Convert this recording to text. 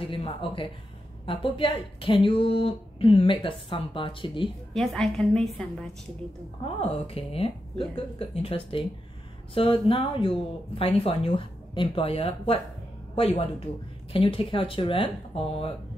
Lemak. Okay. Popia, can you make the sambal chili? Yes, I can make sambal chili too. Oh, okay. Good, good, good. Interesting. So now you finding for a new employer. What you want to do? Can you take care of children or?